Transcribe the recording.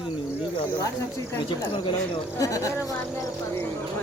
మీకు అర్థం. నేను చెప్తున్నాను కదా.